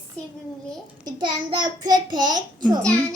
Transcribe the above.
Sevimli. Bir tane daha köpek. Çok. Bir tane.